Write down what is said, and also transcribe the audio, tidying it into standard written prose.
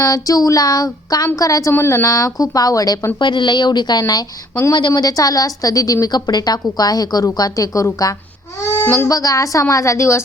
चिऊला काम करायचं म्हणलं ना खूप आवड आहे, पण परीला एवढी काय नाही. मग मध्ये मध्ये चालू असतं, दीदी मी कपडे टाकू का, हे करू का, ते करू का. मग बघा असा माझा दिवस.